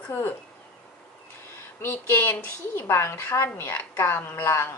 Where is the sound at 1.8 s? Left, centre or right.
Left.